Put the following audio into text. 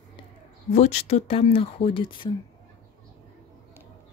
Вот что там находится.